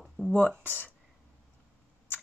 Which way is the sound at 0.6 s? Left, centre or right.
Left.